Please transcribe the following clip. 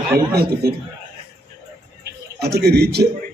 કલ્પના તો કર. આ તો કઈ રીત છે?